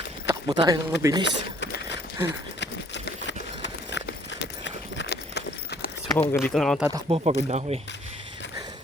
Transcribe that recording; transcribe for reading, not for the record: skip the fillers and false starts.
Takbo tayo ng mabilis. So hanggang dito na lang tatakbo, pagod na ako eh.